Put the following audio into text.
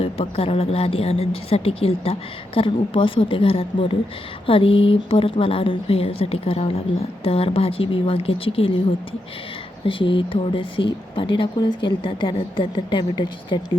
स्वयंपाक करावा लागला. आधी आनंदीसाठी केलता, कारण उपवास होते घरात म्हणून, आणि परत मला आनंद भैयांसाठी करावा लागला. तर भाजी मी वांग्याची केली होती, अशी थोडीशी पाणी टाकूनच केलता. त्यानंतर तर टॅमॅटोची चटणी.